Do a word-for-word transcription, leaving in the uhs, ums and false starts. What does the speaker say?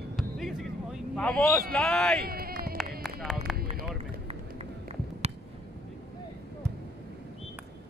Sigue, sigue, sigue. ¡Vamos, Blay! Bien luchado tú, enorme.